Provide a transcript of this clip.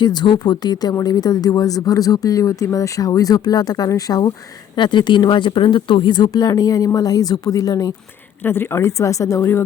झोप होती, त्यामुळे मी तर दिवसभर झोपलेली होती. माझा शाहूही झोपला होता, कारण शाहू रात्री 3 वाजेपर्यंत तोही झोपला नाही आणि मलाही झोपू दिलं नाही. रात्री 2:30 वाजता नवरी.